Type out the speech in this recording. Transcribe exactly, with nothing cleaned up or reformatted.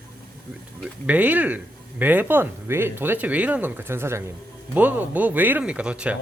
매일 매번 왜 네. 도대체 왜 이러는 겁니까, 전 사장님? 뭐 뭐 왜 이럽니까 도대체?